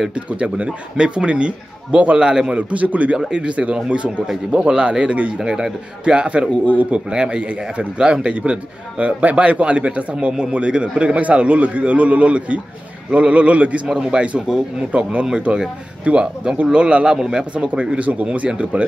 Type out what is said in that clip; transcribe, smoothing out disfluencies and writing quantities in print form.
Tëj ko jàpp na ni, mais fu mu ne nii boo ko laalee mooy la touché coulé bi am Idrissa Seck doon wax mooy Sonko. Tey ji boo ko laalee da ngay tu as affaire au peuple, da ngay am ay affaire yu grave yoo xam tey ji peut-être bàyyi ko en liberté sax moo lay gënal. Peut-être que Macky Sall loolu la kii, loolu la gis, moo tax mu bàyyi Sonko mu toog noonu mooy toogee, tu vois. Donc loolu laa amul may parce que sama copain Idrissa Sonko moo ma si interpellé.